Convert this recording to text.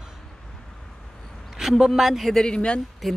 한 번만 해드리면 됩니다.